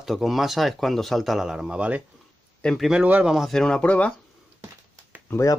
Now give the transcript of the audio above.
Con masa es cuando salta la alarma, ¿vale? En primer lugar vamos a hacer una prueba. Voy a